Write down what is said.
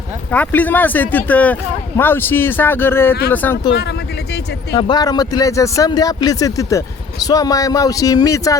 आपलीच माणसं आहे तिथं. मावशी, सागर आहे, तुला सांगतो. बारामतीला जायचे ते. बारामतीला यायचं समधी आपलीच आहे तिथं. सोमाय, मावशी, मी चाल.